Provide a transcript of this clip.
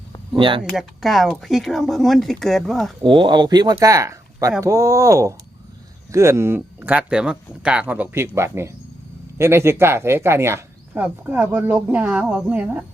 ยัง อยากกล้าบักพริกแล้วเบิ่งมันสิเกิดบ่ โอ้เอาบักพริกมากล้าปัดโทเกื้อนคักแต่มากล้าฮอดบักพริกบัดนี่เฮ็ดไดสิกล้าใส่กล้าเนี่ย ครับกล้าบ่ลกหญ้าออกเนี่ยนะ